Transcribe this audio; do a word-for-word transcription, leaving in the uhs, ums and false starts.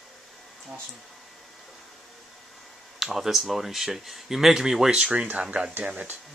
Awesome. Oh, this loading shit. You're making me waste screen time, goddammit.